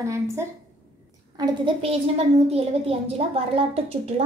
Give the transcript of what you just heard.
Answer. அடுத்தது page number 175 வரலாற்று சுற்றுலா.